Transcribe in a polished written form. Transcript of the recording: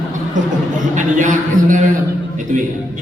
อันนี้ยาก ทำได้ไหมครับ ไอ้ตุ้ยครับ